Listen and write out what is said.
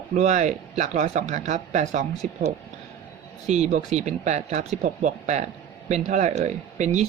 ด้วยหลักร้อย2ครั้งครับ8 2 16 4บวก4เป็น8ครับ16บวก8เป็นเท่าไหร่เอ่ยเป็น